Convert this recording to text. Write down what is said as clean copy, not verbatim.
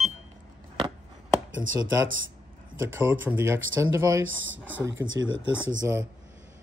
And so that's the code from the X10 device. So you can see that this is a